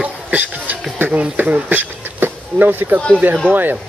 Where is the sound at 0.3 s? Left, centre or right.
Right.